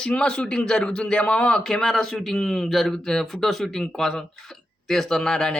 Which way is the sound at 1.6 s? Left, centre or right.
Centre.